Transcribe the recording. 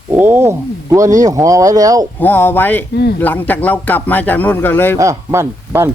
โอ้ ตัวนี้ห่อไว้แล้ว ห่อไว้ หลังจากเรากลับมาจากนู่นก็เลย อ่ะ บ้าน